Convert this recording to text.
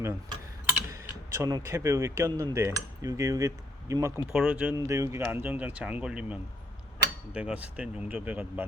전원 캡에 여기 꼈는데 이게 이만큼 벌어졌는데 여기가 안전장치 안 걸리면 내가 스댄 용접해가지고.